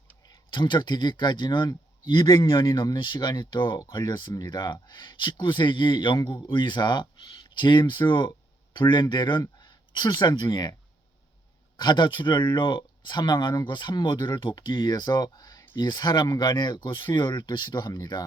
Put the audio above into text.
정착되기까지는 200년이 넘는 시간이 또 걸렸습니다. 19세기 영국 의사 제임스 블랜델은 출산 중에 가다출혈로 사망하는 그 산모들을 돕기 위해서 이 사람 간의 그 수혈을 또 시도합니다.